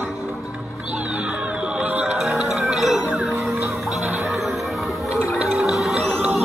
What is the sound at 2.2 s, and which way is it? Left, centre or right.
Music, centre.